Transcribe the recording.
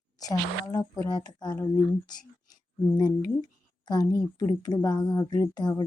చాలా పురాతన కాలం నుంచి ఉందండి. కానీ ఇప్పుడిప్పుడు బాగా అభివృద్ధి అవ్వడం.